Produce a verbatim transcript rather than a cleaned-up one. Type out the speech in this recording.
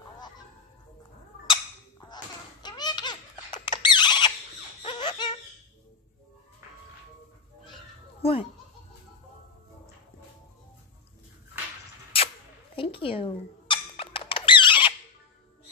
What? Thank you.